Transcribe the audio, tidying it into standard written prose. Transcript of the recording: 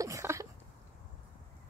God.